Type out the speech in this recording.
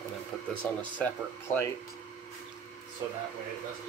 And then put this on a separate plate so that way it doesn't